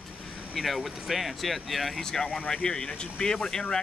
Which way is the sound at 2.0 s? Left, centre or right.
Centre.